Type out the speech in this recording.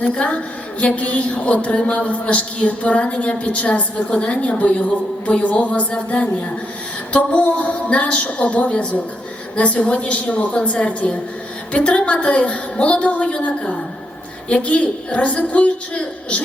Який отримав важкі поранення під час виконання бойового завдання. Тому наш обов'язок на сьогоднішньому концерті підтримати молодого юнака, який, ризикуючи життям,